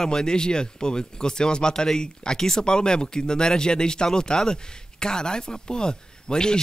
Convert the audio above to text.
Uma energia. Pô, encostei umas batalhas aí, aqui em São Paulo mesmo, que não era dia nem de estar lotada. Caralho, falei, porra, uma energia.